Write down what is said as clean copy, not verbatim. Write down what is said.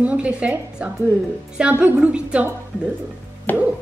Je vous montre l'effet, c'est un peu gloubitant.